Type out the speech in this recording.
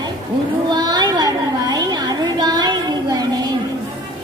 உருவாய் வருவாய் அருள்வாய் குகனே.